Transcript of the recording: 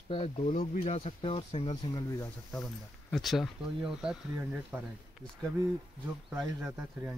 पे दो लोग भी जा सकते हैं और सिंगल सिंगल भी जा सकता है बंदा। अच्छा। तो ये होता है 300 पर हेड। इसका भी जो प्राइस रहता है 300।